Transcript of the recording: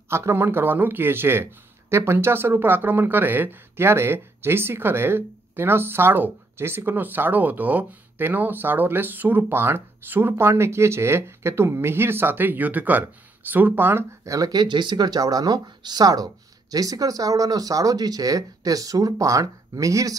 આક્રમણ કરવાનું કહે છે. તે પંચાસર ઉપર આક્રમણ કરે ત્યારે જયશિખરે તેના સાળો, જયશિખરનો સાળો હતો, તેનો સાળો એટલે સુરપાણ, સુરપાણને કહે છે કે તું મિહિર સાથે યુદ્ધ કર. સુરપાણ એટલે કે જયશિખર ચાવડાનો સાળો. જયશિખર ચાવડાનો સાળો જે છે તે સુરપાણ મિહિર.